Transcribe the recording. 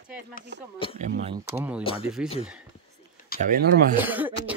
Sí, es más incómodo. Es más incómodo y más difícil. Ya ve, Norma.